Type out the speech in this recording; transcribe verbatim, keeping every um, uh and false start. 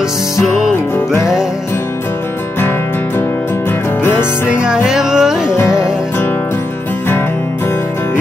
So bad, the best thing I ever had.